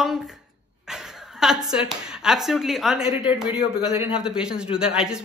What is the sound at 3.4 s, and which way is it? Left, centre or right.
Speech, centre.